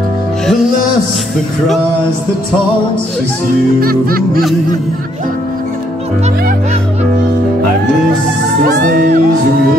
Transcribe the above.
The laughs, the cries, the talks, just you and me. I miss those days you.